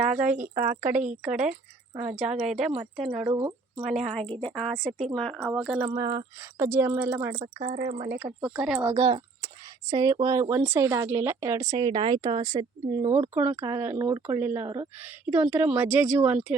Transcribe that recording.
ಜಾಗ ಆ ಕಡೆ ಈ ಕಡೆ ಜಾಗ ಇದೆ, ಮತ್ತು ನಡುವು ಮನೆ ಆಗಿದೆ. ಆ ಸತಿ ಅವಾಗ ನಮ್ಮ ಅಪ್ಪಾಜಿ ಅಮ್ಮ ಎಲ್ಲ ಮಾಡ್ಬೇಕಾದ್ರೆ, ಮನೆ ಕಟ್ಬೇಕಾದ್ರೆ ಅವಾಗ ಸರಿ ಒಂದು ಸೈಡ್ ಆಗಲಿಲ್ಲ, ಎರಡು ಸೈಡ್ ಆಯಿತು. ಆ ಸತಿ ನೋಡ್ಕೊಳ್ಳಿಲ್ಲ ಅವರು. ಇದು ಒಂಥರ ಮಜೆಜು ಅಂತ.